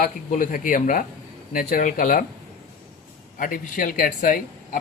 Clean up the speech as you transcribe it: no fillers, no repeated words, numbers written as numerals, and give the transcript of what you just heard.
আকিক বলে থাকি আমরা, natural colour, artificial cat's eye.